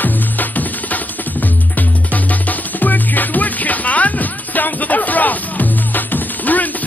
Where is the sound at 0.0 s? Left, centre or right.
Left.